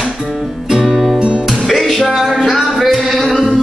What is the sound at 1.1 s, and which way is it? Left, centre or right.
Music, right.